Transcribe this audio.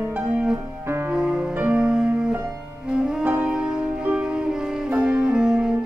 (no speech)